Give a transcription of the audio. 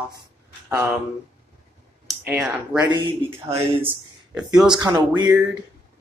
And I'm ready because it feels kind of weird.